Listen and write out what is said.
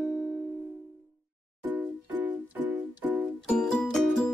(no speech)